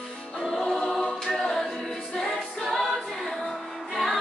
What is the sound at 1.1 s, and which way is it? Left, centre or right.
Choir, centre.